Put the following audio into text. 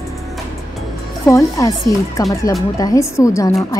Fall asleep का मतलब होता है सो जाना।